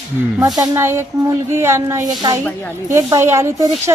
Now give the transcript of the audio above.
मग त्यांना एक मुलगी आणि एक आई, एक बाई आली, ते रिक्षा.